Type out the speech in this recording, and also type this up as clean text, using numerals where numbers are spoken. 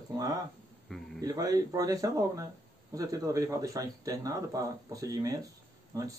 Com ar, ele vai providenciar logo, né? Com certeza talvez ele vai deixar internado para procedimentos antes.